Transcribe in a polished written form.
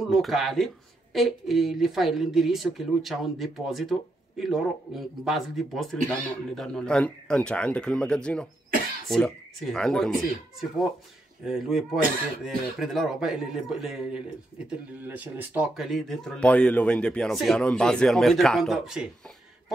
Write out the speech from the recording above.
Locale e gli fai l'indirizzo che lui c'ha un deposito e loro in base al deposito le danno. أنت عندك ال magazzino؟ Sì, ولا؟ sì, عندك poi, sì, si può, lui poi prende la roba e le stocca lì dentro. Poi lo vende piano piano in base al può vendere mercato. Sì.